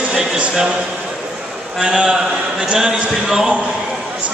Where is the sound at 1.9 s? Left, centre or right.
Centre.